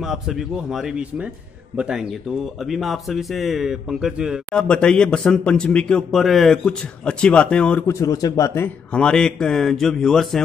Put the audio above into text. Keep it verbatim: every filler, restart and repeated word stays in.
आप सभी को हमारे बीच में बताएंगे। तो अभी मैं आप सभी से पंकज, आप बताइए बसंत पंचमी के ऊपर कुछ अच्छी बातें और कुछ रोचक बातें हमारे एक जो व्यूअर्स हैं।